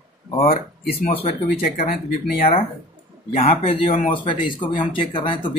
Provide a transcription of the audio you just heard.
और इस मॉसफेट को भी चेक कर रहे हैं तो बीप नहीं आ रहा। यहाँ पे जो मॉसफेट है इसको भी हम चेक कर रहे हैं तो।